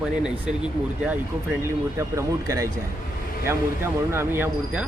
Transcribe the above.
नैसर्गिक मूर्त्या, eco friendly मूर्त्या प्रमोट करायच्या आहेत. या मूर्त्या म्हणून आम्ही ह्या मूर्त्या.